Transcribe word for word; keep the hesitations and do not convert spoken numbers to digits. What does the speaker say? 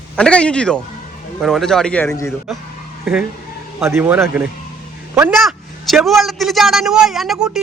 എന്റെ കയ്യും ചെയ്തോ? അങ്ങനെ ഓന്റെ ചാടി കയറിയും ചെയ്തു. അതിമോനാക്കണേ. പൊന്നാ, ചെബു വെള്ളത്തിൽ ചാടാൻ പോയി എന്നെ കൂട്ടി.